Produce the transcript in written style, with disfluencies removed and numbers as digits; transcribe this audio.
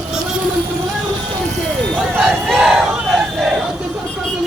ಪ್ರಧಾನಮಂತ್ರಿಗಳೇ ಉತ್ತರಿಸಿ. ರಾಜ್ಯ ಸರ್ಕಾರದಲ್ಲಿ.